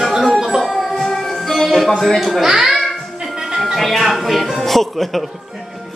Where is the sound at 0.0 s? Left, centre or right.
Centre.